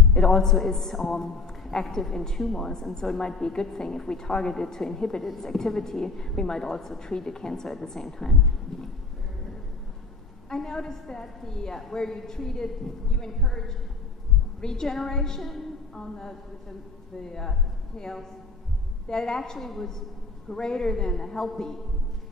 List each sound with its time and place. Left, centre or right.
0.1 s a man's voice: centre
10.5 s a man's voice: centre